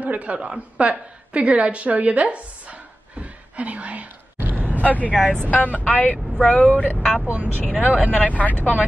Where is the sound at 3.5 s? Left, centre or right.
Right.